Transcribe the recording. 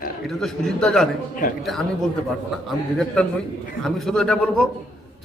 এটা তো সুজিতদা জানে, এটা আমি বলতে পারবো না, আমি ডিরেক্টর নই। আমি শুধু এটা বলবো।